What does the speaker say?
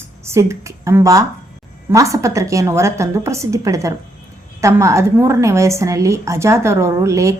ಸಿದ್ಕ್ ಎಂಬ ಮಾಸಪತ್ರಿಕೆಯನ್ನು ಹೊರತಂದು ಪ್ರಸಿದ್ಧಿ ಪಡೆದರು. ತಮ್ಮ 13ನೇ ವಯಸ್ಸಿನಲ್ಲಿ ಆಜಾದರವರು.